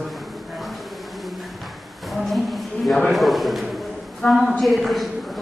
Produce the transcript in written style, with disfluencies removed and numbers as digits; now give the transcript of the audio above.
О, не, не. Няма ли точно? Това момче беше тук.